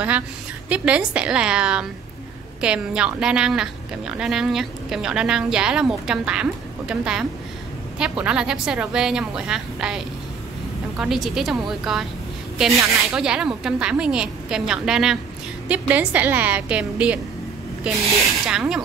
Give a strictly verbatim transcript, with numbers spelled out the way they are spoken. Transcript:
Ha. Tiếp đến sẽ là kèm nhọn đa năng nè, kèm nhọn đa năng nha. Kèm nhọn đa năng giá là một trăm tám mươi, một trăm tám mươi. Thép của nó là thép xê rờ vê nha mọi người ha. Đây, em có đi chi tiết cho mọi người coi. Kèm nhọn này có giá là một trăm tám mươi ngàn, kèm nhọn đa năng. Tiếp đến sẽ là kèm điện, kèm điện trắng nha mọi